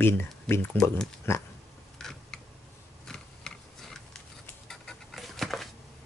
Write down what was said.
Pin cũng bự nặng.